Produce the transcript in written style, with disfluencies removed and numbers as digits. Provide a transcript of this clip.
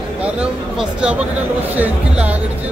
കാരണം first half ഒക്കെ കണ്ടപ്പോൾ ശരിക്കും ലാഗടിച്ച്.